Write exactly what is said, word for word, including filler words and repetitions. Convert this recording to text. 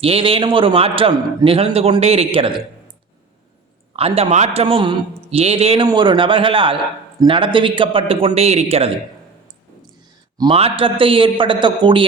ஏதேனும் ஒரு மாற்றம் நிகழ்ந்து கொண்டே இருக்கிறது. அந்த மாற்றமும் ஏதேனும் ஒரு நபர்களால் நடத்துவிக்கப்பட்டு கொண்டே இருக்கிறது. மாற்றத்தை ஏற்படுத்தக்கூடிய.